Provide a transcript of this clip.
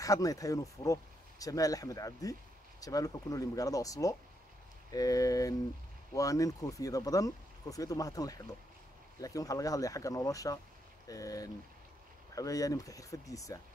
Farxadnay tahay inuu furo Jamaal Axmed Cabdi. Jamaal wuxuu ku nool yahay magaalada Oslo. Waa nin koofiyada badan. Koofiyaddu maaha tan la xidho, laakiin waxaa laga hadlaya xagga nolosha. Waxa weeyaan imika xirfadiisa.